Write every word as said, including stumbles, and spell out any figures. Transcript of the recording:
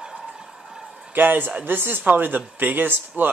Guys, this is probably the biggest... Look,